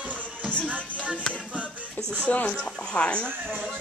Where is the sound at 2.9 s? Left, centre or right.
Centre.